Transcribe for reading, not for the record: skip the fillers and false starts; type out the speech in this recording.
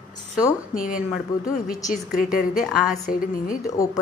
So ನೀವೇನು ಮಾಡ್ಬೋದು, which is greater ಇದೆ ಆ ಸೈಡ್ ನೀವು ಇದು ಓಪನ್.